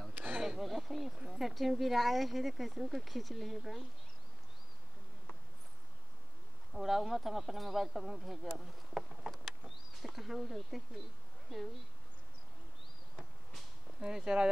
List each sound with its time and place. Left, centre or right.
0.1 s a sound: centre
0.4 s a sound: centre
1.2 s speech: centre
6.7 s speech: centre
9.3 s vehicle: centre
10.0 s speech: centre
14.0 s speech: centre